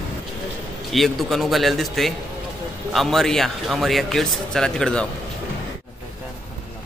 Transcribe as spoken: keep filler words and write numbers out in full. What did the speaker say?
एक दुकान उघडलेलं दिसतंय, अमरिया, अमरिया किड्स. चला तिकडे जाऊ.